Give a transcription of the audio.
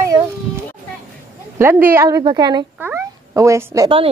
Ayo. Lah ndi Alwi bagiane? Wis, lek Tony.